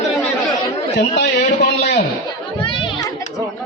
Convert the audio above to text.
చింతా ఏడుకొండల గారు.